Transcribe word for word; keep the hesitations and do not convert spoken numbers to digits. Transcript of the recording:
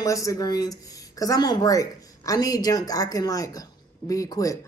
Mustard greens, because I'm on break. I need junk I can like be quick.